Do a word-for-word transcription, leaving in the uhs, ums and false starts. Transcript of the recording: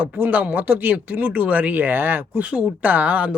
பூந்தா மொத்தத்தையும் தின்னுட்டு வரிய குசு விட்டா அந்த.